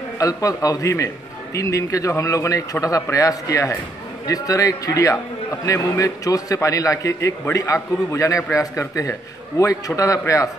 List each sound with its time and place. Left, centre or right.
0.2 s a man's voice: left